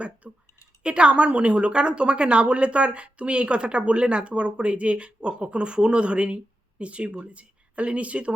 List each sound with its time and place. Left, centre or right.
0.2 s speech: right
0.8 s a woman's voice: right